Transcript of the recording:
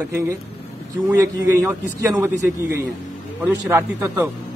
रखेंगे क्यों ये की गई है और किसकी अनुमति से की गई है। और जो शरारती तत्व।